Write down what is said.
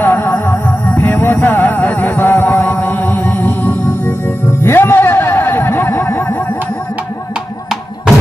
ଫେମସା କରିବା ପାଇଁ। ଏ।